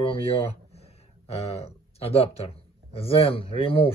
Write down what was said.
From your adapter. Then remove.